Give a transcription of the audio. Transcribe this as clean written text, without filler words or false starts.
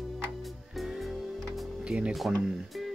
Tiene con.